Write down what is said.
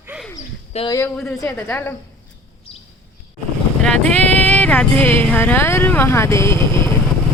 તો એવું બધું છે. તો ચાલો, રાધે રાધે, હર હર મહાદેવ.